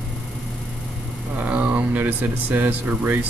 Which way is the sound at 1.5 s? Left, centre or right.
Right.